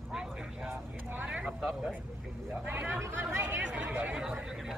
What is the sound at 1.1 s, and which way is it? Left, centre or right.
Speech, right.